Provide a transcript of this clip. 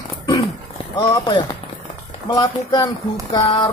Apa ya? Melakukan buka.